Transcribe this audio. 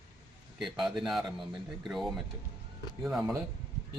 Okay, 16 mm ഗ്രോമെറ്റ്. ഇത് നമ്മൾ ഈ